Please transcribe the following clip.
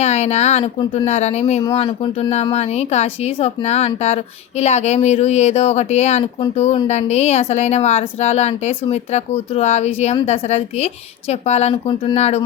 ఆయన అనుకుంటున్నారని మేము అనుకుంటున్నాము అని కాశీ స్వప్న అంటారు. ఇలాగే మీరు ఏదో ఒకటి అనుకుంటూ ఉండండి. అసలైన వారసురాలు అంటే సుమిత్ర కూతురు. ఆ విషయం దశరథ్కి చెప్పాలనుకుంటున్నాడు.